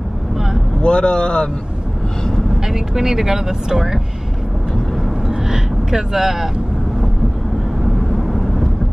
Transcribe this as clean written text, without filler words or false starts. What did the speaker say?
What? What, I think we need to go to the store. Because,